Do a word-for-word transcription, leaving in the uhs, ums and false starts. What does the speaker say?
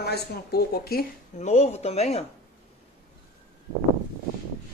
Mais um pouco aqui, novo também, ó.